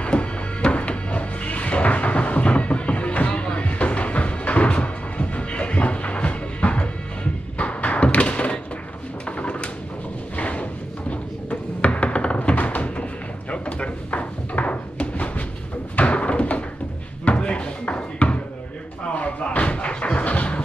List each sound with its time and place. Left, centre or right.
0.0 s music: left
7.5 s thump: left
9.4 s a sound: left
10.3 s drawer open or close: left
11.8 s tap: left
12.4 s thunk: left
13.5 s drawer open or close: left
16.0 s a sound: left